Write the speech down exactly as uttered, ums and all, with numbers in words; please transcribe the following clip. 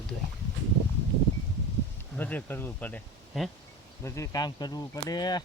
બધું કરવું પડે. હે? બધું કામ કરવું પડે.